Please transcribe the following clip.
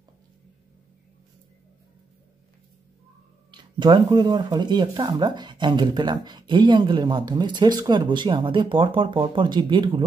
Join করে দেওয়ার ফলে এই একটা আমরা অ্যাঙ্গেল পেলাম। এই অ্যাঙ্গেলের মাধ্যমে সেট স্কোয়ার বসিয়ে আমাদের পরপর পরপর যে বেডগুলো।